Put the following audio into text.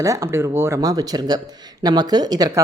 அப்படி ஒரு ஓரமாக வச்சுருங்க. நமக்கு இதற்கு.